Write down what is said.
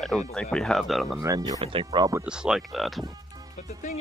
I don't think we have that on the menu. I think Rob would dislike that. But the thing